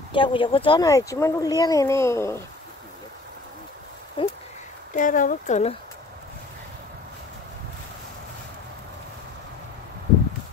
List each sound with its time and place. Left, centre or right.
0.1 s speech: left
4.2 s a sound: left
4.9 s speech: left